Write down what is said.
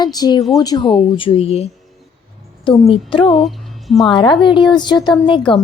જેવું જ હોવું જોઈએ. તો મિત્રો, મારા વિડીયોઝ જો તમને ગમે.